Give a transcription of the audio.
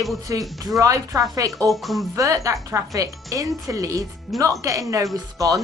Able to drive traffic or convert that traffic into leads, not getting no response.